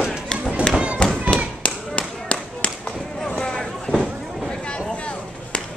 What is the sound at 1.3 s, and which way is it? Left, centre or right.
Thump, left.